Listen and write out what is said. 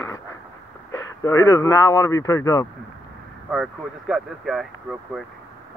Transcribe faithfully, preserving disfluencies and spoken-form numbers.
Yo, he does not want to be picked up. All right, cool. Just got this guy real quick.